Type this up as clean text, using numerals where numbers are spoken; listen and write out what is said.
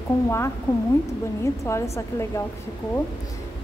Com um arco muito bonito, olha só que legal que ficou.